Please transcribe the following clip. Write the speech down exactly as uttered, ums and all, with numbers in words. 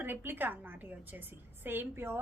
Replica అన్నమాట. ఇవి వచ్చేసి సేమ్ ప్యూర్.